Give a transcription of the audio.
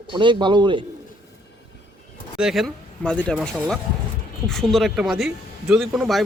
অনেক ভালো উড়ে। দেখেন মাদিটা মাশাআল্লাহ খুব সুন্দর একটা মাদি। যদি কোনো ভাই